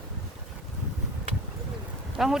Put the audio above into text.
Bang.